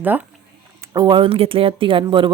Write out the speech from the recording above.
ओवाळून घेतलं या तिघांबरोबर.